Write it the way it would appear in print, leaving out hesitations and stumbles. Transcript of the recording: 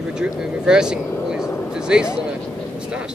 Reversing all these diseases on her moustache.